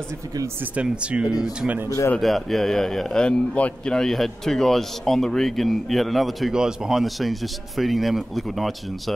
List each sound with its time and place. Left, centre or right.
0.8 s speech: centre
2.1 s a man's voice: centre